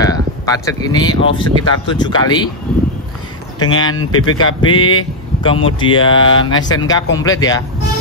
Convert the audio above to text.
Pajak ini off sekitar 7 kali dengan BPKB, kemudian STNK komplit ya.